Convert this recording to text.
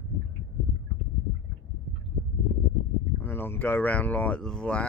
And then I can go around like that.